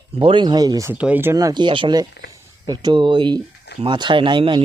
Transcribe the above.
Boring হয়ে গেছি। তো এই জন্য আর কি আসলে একটু ওই মাথায় নাইমা।